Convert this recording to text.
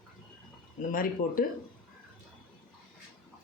இந்த மாதிரி போட்டு.